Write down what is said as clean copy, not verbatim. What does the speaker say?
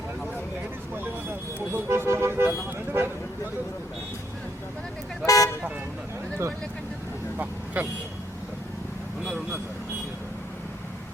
ఉన్నారు సార్.